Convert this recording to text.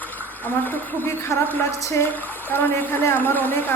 আমার তো খুবই খারাপ লাগছে, কারণ এখানে আমার অনেক।